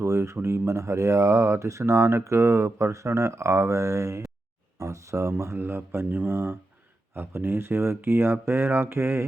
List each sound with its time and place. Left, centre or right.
0.0 s speech: right